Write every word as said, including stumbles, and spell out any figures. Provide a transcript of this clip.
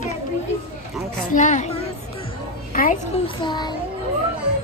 Okay. Slime. Ice cream slime.